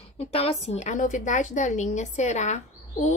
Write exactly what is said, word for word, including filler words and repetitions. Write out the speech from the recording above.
Então, assim, a novidade da linha será o